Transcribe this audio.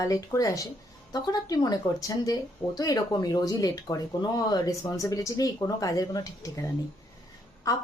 Late করে আসে, তখন আপনি মনে করছেন যে ও তো এরকমই, রোজই লেট করে, কোনো রেসপন্সিবিলিটি নেই, কোনো কাজের কোনো ঠিক ঠিকানা নেই।